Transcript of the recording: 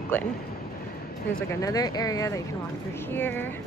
There's like another area that you can walk through here.